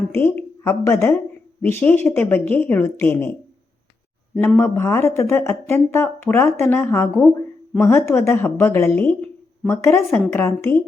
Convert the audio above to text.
ಹಬ್ಬದ ವಿಶೇಷತೆ ಬಗ್ಗೆ ಹೇಳುತ್ತೇನೆ. ನಮ್ಮ ಭಾರತದ ಅತ್ಯಂತ ಪುರಾತನ ಹಾಗೂ ಮಹತ್ವದ ಹಬ್ಬಗಳಲ್ಲಿ ಮಕರ ಸಂಕ್ರಾಂತಿ.